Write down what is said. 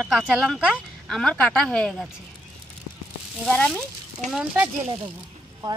কাঁচা লঙ্কা আমার কাটা হয়ে গেছে। এবার আমি উনুনটা জেলে দেবো।